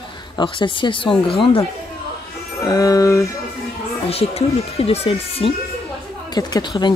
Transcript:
Alors celles-ci, elles sont grandes. J'ai que le prix de celle-ci, 4,99.